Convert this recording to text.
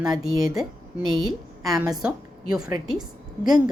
നദിയേത്? Nile, Amazon, Euphrates, Ganga.